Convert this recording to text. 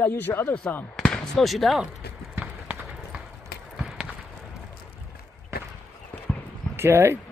Use your other thumb. It slows you down. Okay.